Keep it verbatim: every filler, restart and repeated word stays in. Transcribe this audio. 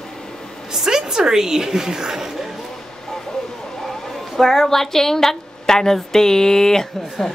Sensory! We're watching Duck Dynasty.